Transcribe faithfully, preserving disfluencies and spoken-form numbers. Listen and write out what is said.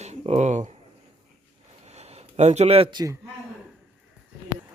ও, আমি চলে যাচ্ছি।